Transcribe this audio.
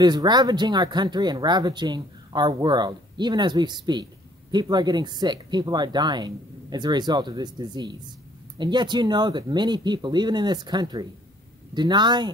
It is ravaging our country and ravaging our world, even as we speak. People are getting sick, people are dying as a result of this disease. And yet you know that many people, even in this country, deny